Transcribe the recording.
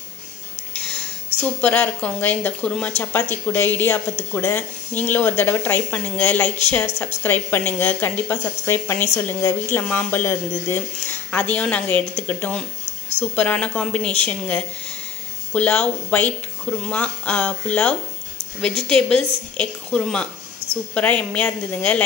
சூப்பராக இருக்குங்க இந்த குருமா. சப்பாத்தி கூட இடியாப்பத்துக்கு கூட நீங்களும் ஒரு தடவை ட்ரை பண்ணுங்கள். Like, share, subscribe பண்ணுங்கள். கண்டிப்பாக சப்ஸ்கிரைப் பண்ணி சொல்லுங்கள். வீட்டில் மாம்பழம் இருந்தது, அதையும் நாங்கள் எடுத்துக்கிட்டோம். சூப்பரான காம்பினேஷனுங்க. Pulao, white kurma, pulao, vegetables, egg kurma சூப்பராக எம்மையாக இருந்ததுங்க.